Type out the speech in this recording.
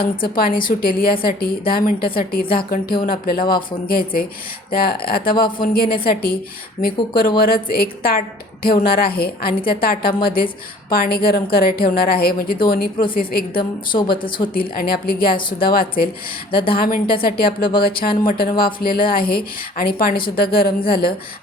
अंगचं पाणी सुटेल यासाठी 10 मिनटासाठी झाकण ठेवून आपल्याला वाफवून घ्यायचं आहे. त्या आता वाफवून घेण्यासाठी मी कुकरवरच एक ताट ठेवणार आहे आणि त्या ताटामध्येच पाणी गरम करायला ठेवणार आहे. म्हणजे दोन्ही प्रोसेस एकदम सोबतच होतील आणि आपली गॅससुद्धा वाचेल. तर 10 मिनटासाठी आपलं बघा छान मटण वाफलेलं आहे आणि पाणीसुद्धा गरम झालं.